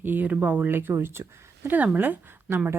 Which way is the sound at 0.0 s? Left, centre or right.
Right.